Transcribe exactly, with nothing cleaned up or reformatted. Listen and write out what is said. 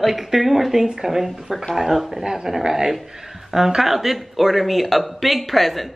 Like three more things coming for Kyle that haven't arrived. Um, Kyle did order me a big present.